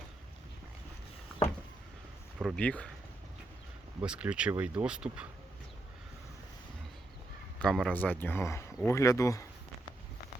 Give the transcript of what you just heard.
Пробіг, безключовий доступ, камера заднього огляду.